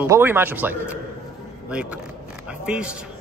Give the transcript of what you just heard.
What were your matchups like? Like, I faced